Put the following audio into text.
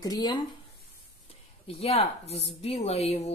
Крем. Я взбила его.